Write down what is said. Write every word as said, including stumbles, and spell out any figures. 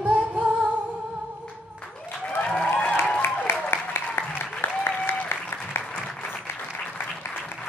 Back home.